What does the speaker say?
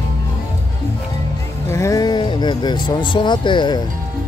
De Sonsonate.